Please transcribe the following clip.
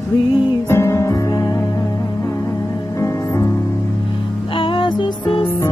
Please come fast. Lazarus is.